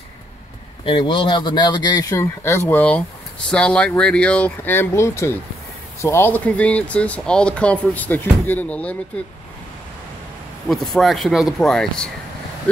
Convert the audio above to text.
And it will have the navigation as well, satellite radio, and Bluetooth. So all the conveniences, all the comforts that you can get in the Limited with a fraction of the price.